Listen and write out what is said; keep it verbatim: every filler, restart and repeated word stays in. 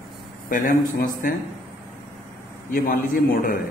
पहले हम समझते हैं, ये मान लीजिए मोटर है।